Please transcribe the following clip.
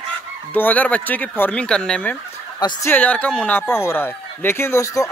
2000 बच्चे की फार्मिंग करने में 80,000 का मुनाफा हो रहा है। लेकिन दोस्तों।